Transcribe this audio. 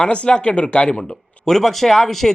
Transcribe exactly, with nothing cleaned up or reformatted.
മനസ്സിലാക്കേണ്ട ഒരു കാര്യമുണ്ട്. ഒരു പക്ഷേ ആ വിഷയത്തിൽ.